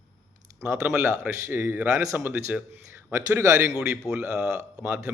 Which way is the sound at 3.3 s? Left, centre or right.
Right.